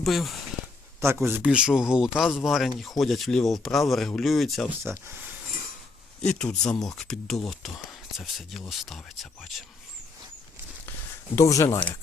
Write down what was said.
Також з більшого уголка зварені, ходять вліво-вправо, регулюється все. І тут замок під долото. Це все діло ставиться, бачимо. Довжина яка.